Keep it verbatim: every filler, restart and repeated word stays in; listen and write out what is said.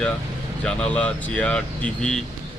জানালা, chair, TV.